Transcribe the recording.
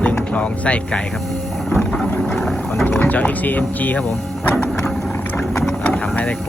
ดึงคลองไส้ไก่ครับ control เจ้า XCMG ครับผม เราทำให้ได้